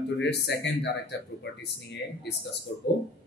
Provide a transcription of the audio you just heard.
Second আরেকটা properties নিয়ে discuss করব।